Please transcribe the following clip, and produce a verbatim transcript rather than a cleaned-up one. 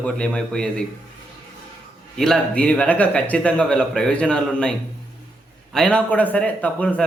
కోట్లు ఏమైపోయేది? ఇలా దీని వెనక ఖచ్చితంగా వీళ్ళ ప్రయోజనాలు ఉన్నాయి. అయినా కూడా సరే, తప్పును.